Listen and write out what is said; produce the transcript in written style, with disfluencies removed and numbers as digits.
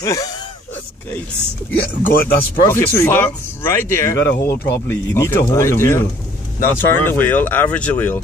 Skates. Yeah, go. That's perfect. Okay, far, right there. You got to hold properly. You need to hold the wheel. Now turn the wheel, average the wheel.